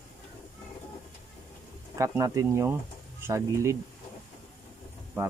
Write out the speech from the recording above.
Cut natin yung sa gilid.